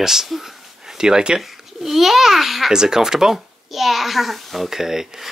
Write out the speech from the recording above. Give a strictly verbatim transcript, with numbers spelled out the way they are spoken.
Yes. Do you like it? Yeah. Is it comfortable? Yeah. Okay.